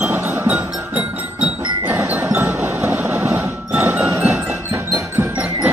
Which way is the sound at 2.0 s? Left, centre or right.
Right.